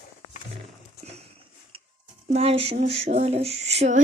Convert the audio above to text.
Bari şunu şöyle şöyle.